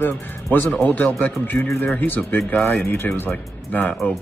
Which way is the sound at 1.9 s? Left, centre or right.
Left.